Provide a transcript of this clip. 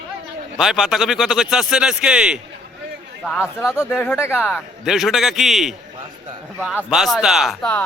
ভাই, পাতাকপি কত করে চাচ্ছেন আজকে? চাষরা তো 150 টাকা। 150 টাকা কি বাস্তা?